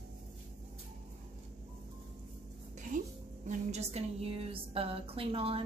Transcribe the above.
Okay, and I'm just going to use a Cling On.